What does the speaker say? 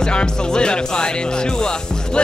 Arm solidified into a